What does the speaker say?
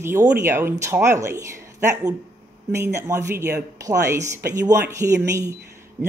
The audio entirely, that would mean that my video plays, but you won't hear me.